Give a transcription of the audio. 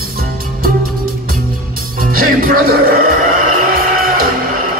Hey, brother!